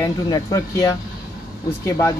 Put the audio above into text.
LAN to network किया। उसके बाद।